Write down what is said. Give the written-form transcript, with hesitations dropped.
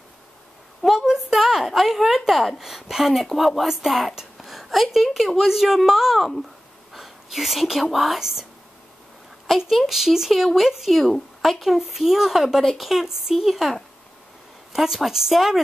What was that? I heard that. Panic, what was that? I think it was your mom. You think it was? I think she's here with you. I can feel her, but I can't see her. That's what Sarah